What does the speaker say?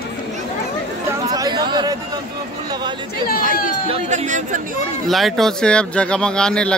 लाइटों से अब जगमगाने लग।